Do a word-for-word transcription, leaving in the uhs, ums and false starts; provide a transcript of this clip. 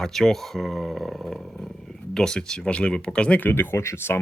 Багатьох досить важливий показник. Люди хочуть саме.